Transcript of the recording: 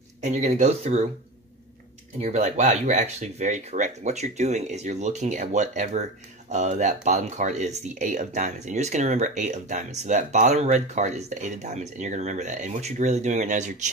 And you're going to go through, and you're going to be like, wow, you were actually very correct. And what you're doing is you're looking at whatever that bottom card is, the 8 of diamonds. And you're just going to remember 8 of diamonds. So that bottom red card is the 8 of diamonds, and you're going to remember that. And what you're really doing right now is you're